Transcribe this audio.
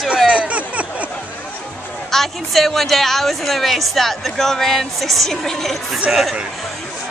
Where I can say one day I was in the race that the girl ran 16 minutes. Exactly.